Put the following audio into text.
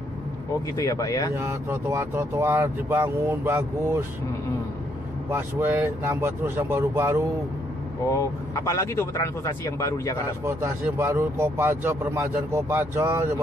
Oh gitu ya Pak ya. Ya, trotoar-trotoar dibangun bagus. Busway nambah terus yang baru-baru. Oh, apalagi tuh transportasi yang baru di Jakarta? Transportasi yang baru Kopaja, permajaan Kopaja.